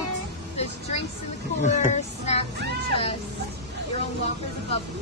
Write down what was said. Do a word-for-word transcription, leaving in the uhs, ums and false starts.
There's drinks in the cooler, snacks in the chest, your own lockers above.